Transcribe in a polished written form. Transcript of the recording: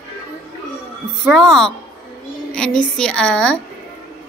Frog. And this is a